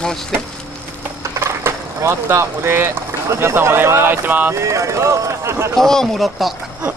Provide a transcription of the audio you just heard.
して。終わった。お礼、皆さんお礼お願いします。パワーもらった。